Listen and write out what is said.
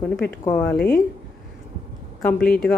పెట్టుకోవాలి. కంప్లీట్గా.